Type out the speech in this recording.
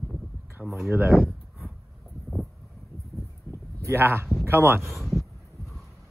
Come on, you're there. Yeah, come on.